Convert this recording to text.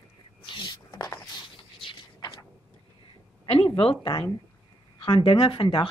In die wildtuin gaan dinge vandag.